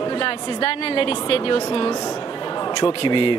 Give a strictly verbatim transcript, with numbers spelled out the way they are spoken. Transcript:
Teşekkürler. Sizler neler hissediyorsunuz? Çok iyi bir.